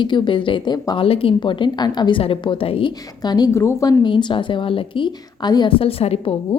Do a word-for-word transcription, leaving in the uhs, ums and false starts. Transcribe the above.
Queue based అయితే వాళ్ళకి important and అవి సరిపోతాయి. కానీ group one mains రాసే వాళ్ళకి అది అస్సలు సరిపోవు.